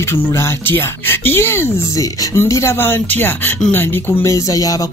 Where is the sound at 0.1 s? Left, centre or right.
Left.